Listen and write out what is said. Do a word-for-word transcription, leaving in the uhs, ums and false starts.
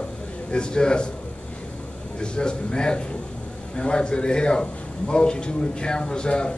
It's just, it's just a natural. And like I said, they have multitude of cameras out.